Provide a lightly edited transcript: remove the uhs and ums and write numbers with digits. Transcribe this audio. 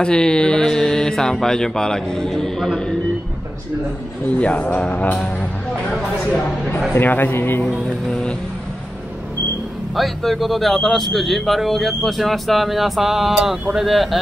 Kasih, sampai jumpa lagi. Iya. Terima kasih. はい、ということで新しくジンバルをゲットしました。皆さん、これで、